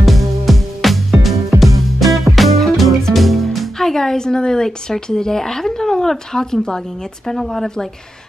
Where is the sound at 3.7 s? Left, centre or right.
Centre.